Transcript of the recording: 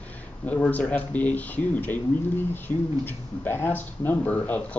In other words, there have to be a really huge, vast number of